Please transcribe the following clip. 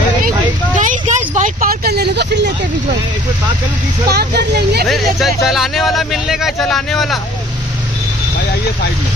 Guys guys bike park कर लेने तो फिर लेते हैं बीच में। पार्क कर लेंगे, फिर लेते हैं। चलाने वाला मिलने का है, चलाने वाला। भाई आइए साइड में।